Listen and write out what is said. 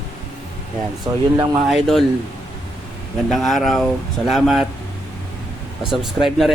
Yan. So yun lang mga idol. Gandang araw. Salamat. Pa-subscribe na rin.